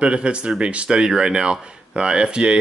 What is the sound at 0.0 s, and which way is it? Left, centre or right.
Speech, right.